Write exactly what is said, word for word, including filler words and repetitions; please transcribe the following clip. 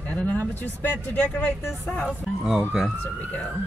I don't know how much you spent to decorate this house. Oh, okay. So we go.